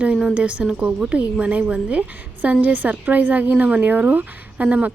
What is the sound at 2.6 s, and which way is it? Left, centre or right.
Speech, right.